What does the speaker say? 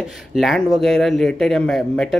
Land वगैरह related या metal.